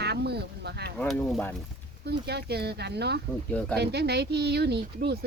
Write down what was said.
3 มื้อเพิ่นบ่ค่ะ อ๋อโรงพยาบาล เพิ่งเจอกันเนาะ เพิ่งเจอกัน เป็นจังไดที่อยู่นี่รู้สึก